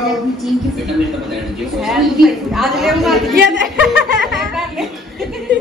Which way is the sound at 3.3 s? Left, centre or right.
Right.